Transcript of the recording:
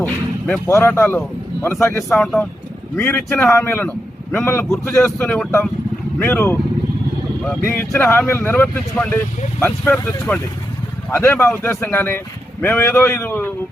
మేము పోరాటాలు కొనసాగిస్తూ ఉంటాం. మీరిచ్చిన హామీలను మిమ్మల్ని గుర్తు చేస్తూనే ఉంటాం. మీరు మీ ఇచ్చిన హామీలు నిర్వర్తించుకోండి, మంచి పేరు తెచ్చుకోండి. అదే మా ఉద్దేశం. కానీ మేము ఏదో ఇది.